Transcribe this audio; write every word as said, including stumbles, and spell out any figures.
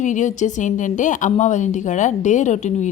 Video వచ్చేసి ఏంటంటే అమ్మ వాళ్ళ ఇంటికాడ డే రొటీన్.